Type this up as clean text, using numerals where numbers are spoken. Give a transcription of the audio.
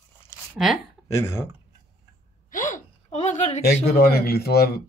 হ্যাঁ, এই দেখো। ও মাই গড, একবার অনেকগুলি তোমার।